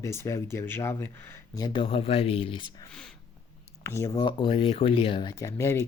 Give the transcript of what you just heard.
Сверхдержавы не договорились его урегулировать. Америка.